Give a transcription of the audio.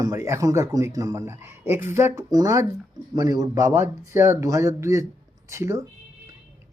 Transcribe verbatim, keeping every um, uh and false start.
Number, এখনকার ক্রমিক number না, এক্সাক্ট ওনার মানে ওর বাবার যা দু হাজার দুয়ে ছিল।